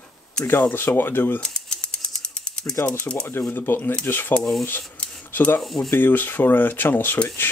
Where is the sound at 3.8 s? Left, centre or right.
Left.